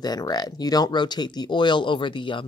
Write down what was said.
then red. You don't rotate the oil over the